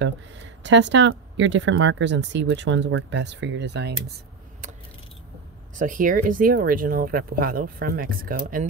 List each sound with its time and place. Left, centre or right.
0.7 s speech: right
5.8 s speech: right